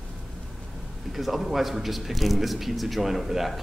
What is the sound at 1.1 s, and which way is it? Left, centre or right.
A man's voice, centre.